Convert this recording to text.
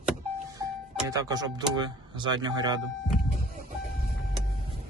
Є також обдуви заднього ряду.